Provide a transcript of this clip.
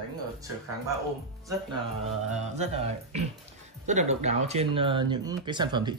Đánh ở trở kháng 3 ôm rất là độc đáo trên những cái sản phẩm thị.